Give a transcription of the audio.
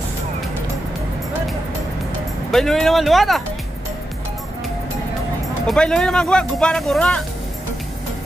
Bayluhin naman luwat ah. Pabayluhin naman guba, guba na guro na.